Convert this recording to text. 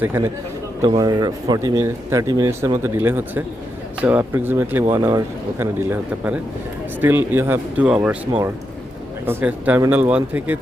এখানে তোমার 40 মিনিট, 30 মিনিটসের মতো ডিলে হচ্ছে। So approximately 1 hour ওখানে ডিলে হতে পারে। Still you have 2 hours more, okay? Terminal 1 থেকে।